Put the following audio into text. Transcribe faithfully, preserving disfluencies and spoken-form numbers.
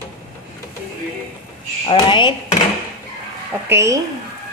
Alright. Okay.